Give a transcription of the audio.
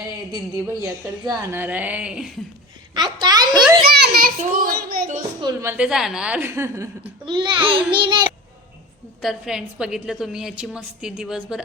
दिंदी भैयाकडे जाणार आहे. आता मी जाणार. तू स्कूलमध्ये जाणार? नाही, मी नाही. तर फ्रेंड्स, बघितलं तुम्ही ह्याची मस्ती दिवसभर.